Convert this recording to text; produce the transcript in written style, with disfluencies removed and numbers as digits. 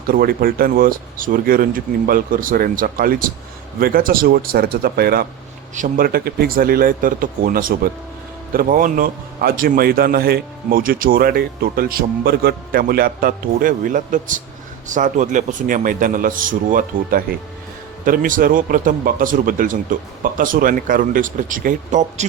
करवाडी फलटण व स्वर्गीय रणजित निंबाळकर सर यांचा काळीच वेगाचा शेवट सर्जाचा पैरा 100% फिक्स झालेला आहे. तर तो कोणासोबत? तर भावांनो, आज जे मैदान आहे मौजे चोराडे, टोटल 100 गट. त्यामुळे आता थोड्या वेळातच 7 वाजल्यापासून या मैदानाला सुरुवात होत आहे. तर मी सर्वप्रथम बकासूरबद्दल सांगतो. बकासूर आणि कारुंडे एक्सप्रेसची काही टॉपची.